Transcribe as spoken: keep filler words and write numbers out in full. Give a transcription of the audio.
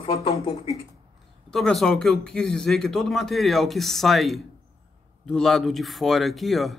A foto tá um pouco pequena. Então, pessoal, o que eu quis dizer é que todo o material que sai do lado de fora aqui, ó,